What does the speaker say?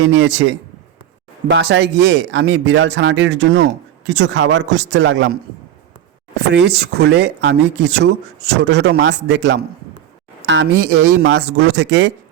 নিয়েছে। বাসায় গিয়ে আমি বিড়াল ছানাটির জন্য কিছু খাবার খুঁজতে লাগলাম। ফ্রিজ খুলে আমি কিছু ছোট ছোট মাছ দেখলাম। আমি এই মাছগুলো থেকে।